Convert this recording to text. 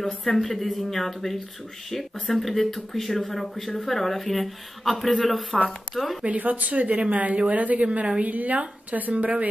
L'ho sempre designato per il sushi, ho sempre detto qui ce lo farò, qui ce lo farò, alla fine ho preso e l'ho fatto. Ve li faccio vedere meglio, guardate che meraviglia, cioè sembra